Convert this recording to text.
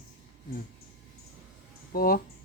Po.